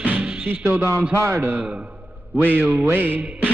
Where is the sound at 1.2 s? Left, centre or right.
Right.